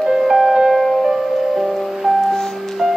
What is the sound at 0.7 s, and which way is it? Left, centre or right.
Music, centre.